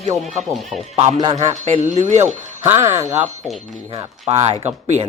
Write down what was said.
ยมครับผมของปั๊มแล้วนะฮะเป็นเลเวล5ครับผมนี่ฮะป้ายก็เปลี่ยน